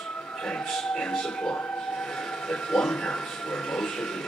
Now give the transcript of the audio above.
Tanks, and supplies. At one house where most of the